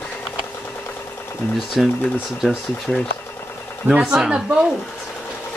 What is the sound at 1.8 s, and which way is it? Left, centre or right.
Speech, centre.